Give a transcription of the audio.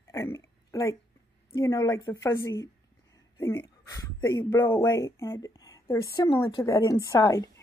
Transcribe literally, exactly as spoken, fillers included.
I mean, like, you know, like the fuzzy thing that you blow away, and it, they're similar to that inside.